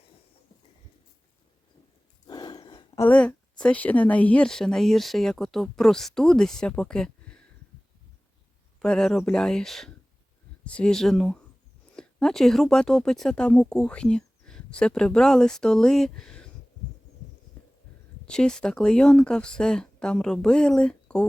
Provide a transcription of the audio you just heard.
Але це ще не найгірше. Найгірше, як ото простудишся, поки переробляєш свіжину. Наче й груба топиться там у кухні. Все прибрали, столи, чиста клейонка, все там робили.